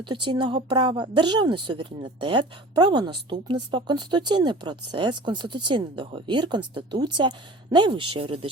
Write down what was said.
Конституційного права, державний суверенітет, правонаступництво, конституційний процес, конституційний договір, конституція, найвища юридична.